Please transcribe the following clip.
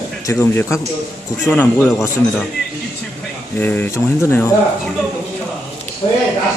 지금 이제 국수 하나 먹으려고 왔습니다. 예, 정말 힘드네요.